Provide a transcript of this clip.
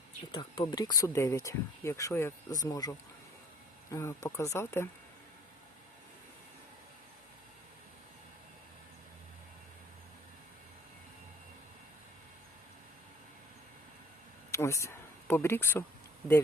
І так, по Бріксу 9, якщо я зможу показати. Ось, по Бріксу 9.